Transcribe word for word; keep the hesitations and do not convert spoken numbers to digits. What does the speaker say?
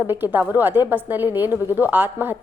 ಬೇಕಿದ್ದ ಅವರು ಅದೇ ಬಸ್ನಲ್ಲಿ ನೇಣು ಬಿಗಿದು ಆತ್ಮಹತ್ಯೆ.